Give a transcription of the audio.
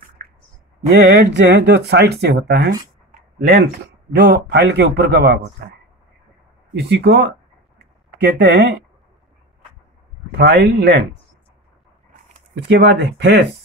ये एज है जो साइड से होता है, लेंथ जो फाइल के ऊपर का भाग होता है, इसी को कहते हैं फाइल लेंथ। उसके बाद फेस।